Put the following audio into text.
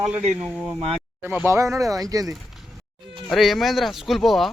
Already నువ్వు మా బాబాయ్ ఉన్నాడు కదా, ఇంకేంది? అరే ఏమైందిరా, స్కూల్ పోవా?